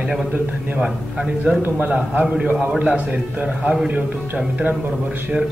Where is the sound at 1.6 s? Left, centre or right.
Right.